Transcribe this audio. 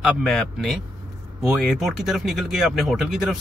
अब मैं अपने वो एयरपोर्ट की तरफ निकल गया, अपने होटल की तरफ।